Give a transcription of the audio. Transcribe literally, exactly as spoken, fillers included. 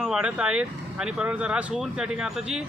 वाढत आहेत आणि पर्यावरणाचा ऱ्हास होऊन त्या ठिकाणी आता जी.